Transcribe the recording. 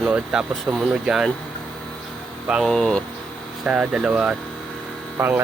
Tapos sumunod dyan, pang sa dalawa, pang.